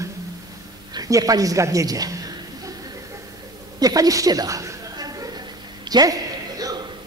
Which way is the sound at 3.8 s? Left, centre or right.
Right.